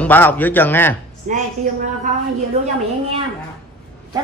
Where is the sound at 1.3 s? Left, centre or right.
Right.